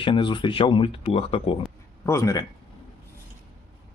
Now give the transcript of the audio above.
Ще не зустрічав в мультитулах такого. Розміри.